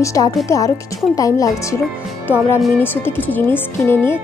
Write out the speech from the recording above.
start হতে আরও কিছুক্ষণ টাইম লাগছিল, তো আমরা মিনিসোতে কিছু জিনিস কিনে নিয়ে